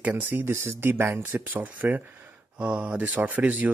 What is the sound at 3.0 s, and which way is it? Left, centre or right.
Speech, right.